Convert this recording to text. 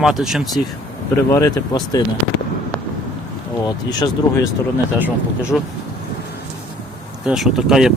Мати чим ці приварити пластини. От. І ще з другої сторони теж вам покажу. Теж отака є.